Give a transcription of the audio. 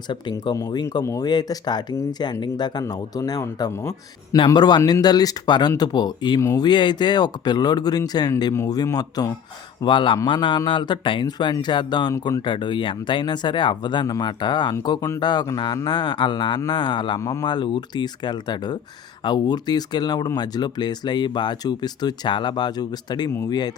Concept ఇంకో movie అయితే starting నుంచి ఎండింగ్ దాకా నవ్వుతూనే ఉంటాము. Number 1 in the list Paranthupo. ఈ మూవీ అయితే ఒక పిల్లోడి గురించే అండి. మూవీ మొత్తం వాళ్ళ అమ్మ నాన్నలతో టైం స్పెండ్ చేద్దాం అనుకుంటాడు. ఎంతైనా సరే అవ్వదన్నమాట. అనుకోకుండా ఒక నాన్న వాళ్ళ నాన్న వాళ్ళ అమ్మమ్మ వాళ్ళ ఊరు తీసుకెళ్తాడు. ఆ ఊరు తీసుకెళ్ళినప్పుడు మధ్యలో ప్లేస్లు అవి బాగా చూపిస్తూ చాలా బాగా చూపిస్తాడు. ఈ మూవీ అయితే.